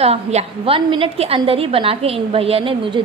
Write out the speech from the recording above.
या 1 मिनट के अंदर ही बना के इन भैया ने मुझे।